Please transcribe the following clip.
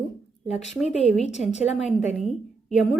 లక్ష్మీదేవి చంచలమైనదని, యముడు.